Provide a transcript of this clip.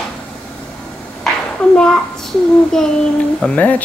A matching game. A match?